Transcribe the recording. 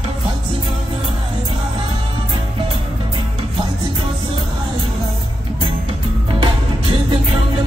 Fighting on the river, fighting for survival. Driven from the